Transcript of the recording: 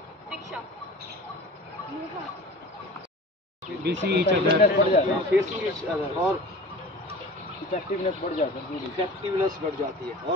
Diksha. We see each other. Facing each other और effectiveness बढ़ जाती है। इफेक्टिवनेस बढ़ जाती है। और।